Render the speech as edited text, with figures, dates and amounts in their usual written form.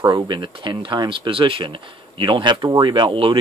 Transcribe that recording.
Probe in the 10 times position. You don't have to worry about loading.